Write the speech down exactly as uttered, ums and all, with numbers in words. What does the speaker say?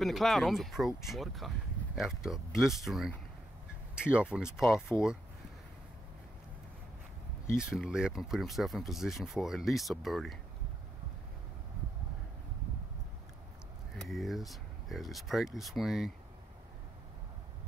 In the cloud on me. Approach More to come. After a blistering tee off on his par four. He's finna lay up and put himself in position for at least a birdie. There he is. There's his practice swing.